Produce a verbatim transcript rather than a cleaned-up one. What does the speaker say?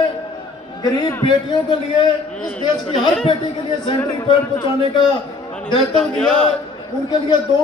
गरीब बेटियों के लिए, इस देश की हर बेटी के लिए सैनिटरी पैड पहुंचाने का दायित्व दिया, उनके लिए दो।